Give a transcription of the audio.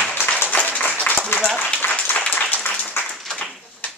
Di ba?